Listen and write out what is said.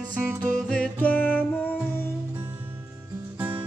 Necesito de tu amor.